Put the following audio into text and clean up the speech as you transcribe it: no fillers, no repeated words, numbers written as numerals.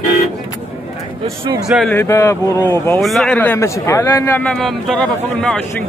السوق زي الهباب وروبه. السعر اللي ماشي كام؟ على النعمة مدربه فوق ال 120.